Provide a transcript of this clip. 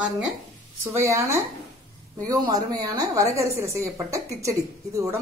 பாருங்க, சுவையான மிகவும் அருமையான வரகரிசியில் செய்யப்பட்ட கிச்சடி. இது உடம்பு.